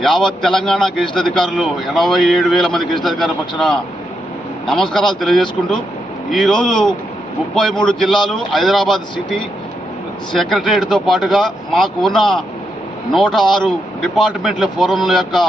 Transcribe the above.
యావత్ తెలంగాణ గెజిట్ అధికారులు 87,000 మంది గెజిట్ అధికారుల పక్షాన నమస్కారాలు తెలియజేసుకుంటూ, ఈరోజు 33 జిల్లాలు, హైదరాబాద్ సిటీ సెక్రటరియట్తో పాటుగా మాకు ఉన్న 106 డిపార్ట్మెంట్ల ఫోరంల యొక్క.